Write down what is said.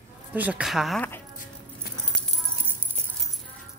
There's a cat.